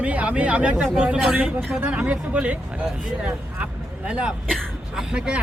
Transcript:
আমি একটা প্রশ্ন করি। আমি একটু বলি, লাইলা, আপনাকে।